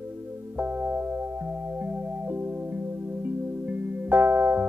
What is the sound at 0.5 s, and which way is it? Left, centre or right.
Music, right.